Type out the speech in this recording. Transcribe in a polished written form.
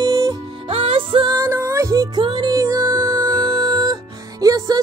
朝の光が優